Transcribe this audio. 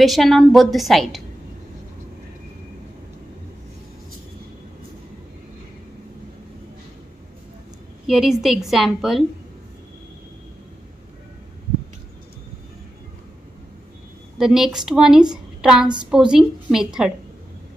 Equation on both the side. Here is the example. The next one is transposing method.